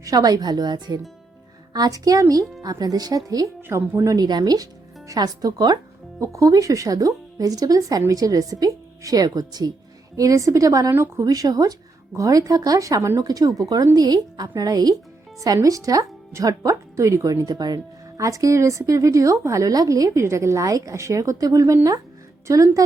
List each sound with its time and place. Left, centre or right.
0.0 s speech: right
1.7 s speech: right
3.6 s a woman's voice: right
4.2 s speech: right
6.1 s speech: right
10.2 s speech: right
10.9 s a woman's voice: right
11.3 s speech: right
13.2 s speech: right
15.5 s speech: right
18.2 s a woman's voice: right
20.1 s a woman's voice: right